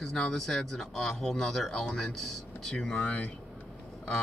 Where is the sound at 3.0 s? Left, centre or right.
Left.